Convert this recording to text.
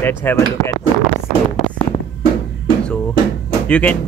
Let's have a look at some slopes. So you can